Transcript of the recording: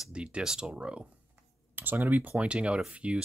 The distal row. So I'm going to be pointing out a few